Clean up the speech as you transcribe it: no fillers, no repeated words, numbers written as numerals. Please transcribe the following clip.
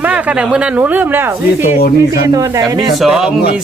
มากันน่ะ มื้อนั้นหนูลืมแล้ว สี่ตัวนี่ มีสี่ตัวใด มี 2 มี